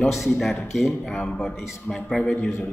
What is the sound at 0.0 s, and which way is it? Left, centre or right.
Speech, centre.